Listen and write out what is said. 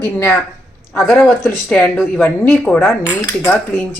గిన్నె, అగరవత్తుల స్టాండు ఇవన్నీ కూడా నీట్గా క్లీన్.